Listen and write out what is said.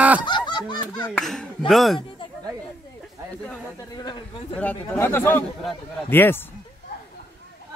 2. ¿Cuántos son? 10.